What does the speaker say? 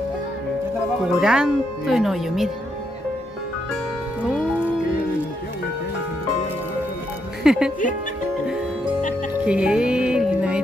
Curanto en hoyo, mira. Qué lindo.